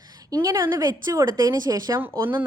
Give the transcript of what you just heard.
ഇങ്ങനെ ഒന്ന് വെച്ച് കൊടുത്തതിന് ശേഷം ഒന്ന്